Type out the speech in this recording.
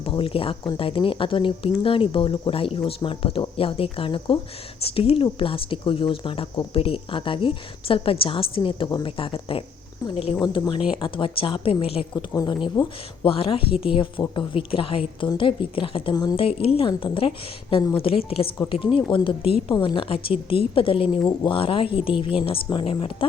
ಬೌಲ್ಗೆ ಹಾಕ್ಕೊತಾ ಇದ್ದೀನಿ. ಅಥವಾ ನೀವು ಪಿಂಗಾಣಿ ಬೌಲು ಕೂಡ ಯೂಸ್ ಮಾಡ್ಬೋದು. ಯಾವುದೇ ಕಾರಣಕ್ಕೂ steel plastic use ಮಾಡೋಕ್ಕೆ ಹೋಗಬೇಡಿ. ಹಾಗಾಗಿ ಸ್ವಲ್ಪ ಜಾಸ್ತಿನೇ ತೊಗೊಬೇಕಾಗತ್ತೆ. ಮನೇಲಿ ಒಂದು ಮಣೆ ಅಥವಾ ಚಾಪೆ ಮೇಲೆ ಕೂತ್ಕೊಂಡು ನೀವು ವಾರಾಹಿ ದೇವಿಯ ಫೋಟೋ ವಿಗ್ರಹ ಇತ್ತು ಅಂದರೆ ವಿಗ್ರಹದ ಮುಂದೆ, ಇಲ್ಲ ಅಂತಂದರೆ ನಾನು ಮೊದಲೇ ತಿಳಿಸ್ಕೊಟ್ಟಿದ್ದೀನಿ, ಒಂದು ದೀಪವನ್ನು ಹಚ್ಚಿ ದೀಪದಲ್ಲಿ ನೀವು ವಾರಾಹಿ ದೇವಿಯನ್ನು ಸ್ಮರಣೆ ಮಾಡ್ತಾ.